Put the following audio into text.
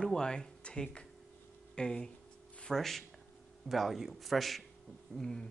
Do I take a fresh value, fresh